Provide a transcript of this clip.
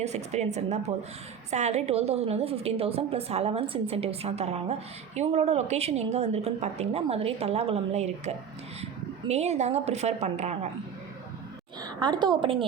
Years experience இருந்தால் போதும். Salary 12,000 வந்து 15,000 ப்ளஸ் அலவன்ஸ், இன்சென்டிவ்ஸ்லாம் தராங்க. இவங்களோட லொக்கேஷன் எங்கே வந்திருக்குன்னு பார்த்தீங்கன்னா மதுரை தல்லாகுளமில் இருக்குது. மேல் தாங்க ப்ரிஃபர் பண்ணுறாங்க. அடுத்த ஓப்பனிங்.